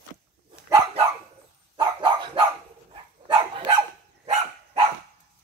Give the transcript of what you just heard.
(no speech)